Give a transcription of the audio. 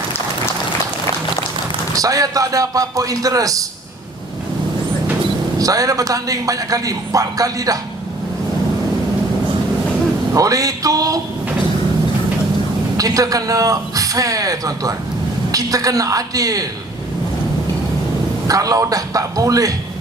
Saya tak ada apa-apa interest. Saya dah bertanding banyak kali, empat kali dah. Oleh itu, kita kena fair, tuan-tuan. Kita kena adil. Kalau dah tak boleh.